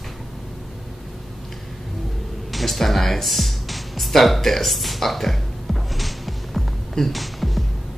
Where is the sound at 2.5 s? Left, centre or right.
Centre.